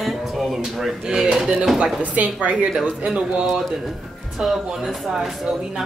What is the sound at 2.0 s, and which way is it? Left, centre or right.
A woman's voice, right.